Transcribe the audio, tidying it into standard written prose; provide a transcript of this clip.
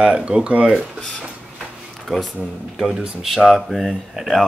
Go-karts, go do some shopping at the